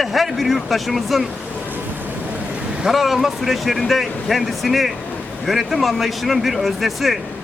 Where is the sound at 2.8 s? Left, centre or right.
Centre.